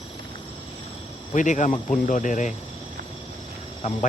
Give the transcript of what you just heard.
Pwede ka magpundo dire. Tambay.